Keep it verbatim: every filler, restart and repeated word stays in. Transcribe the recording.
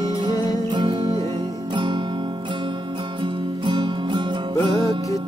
Begitu.